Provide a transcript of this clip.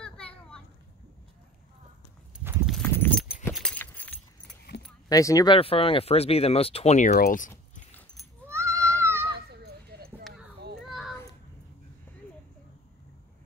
Mason, you're better throwing a Frisbee than most 20-year-olds.